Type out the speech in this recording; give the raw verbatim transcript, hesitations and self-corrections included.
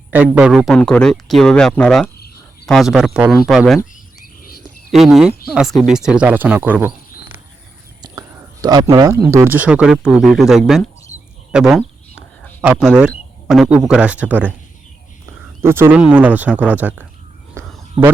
একবার রোপণ করে কীভাবে আপনারা পাঁচবার ফলন পাবেন, এই নিয়ে আজকে বিস্তারিত আলোচনা করব। তো আপনারা ধৈর্য সহকারে পুরো ভিডিওটি দেখবেন এবং আপনাদের অনেক উপকার আসতে পারে। তো চলুন মূল আলোচনা করা যাক।